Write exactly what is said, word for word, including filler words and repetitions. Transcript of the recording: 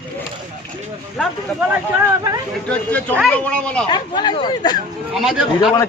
এটা হচ্ছে চন্দ্রবড়া বলা হয়। আমাদের। এটা মানে।